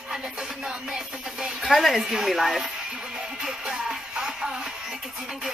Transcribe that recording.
Kyla is giving me life.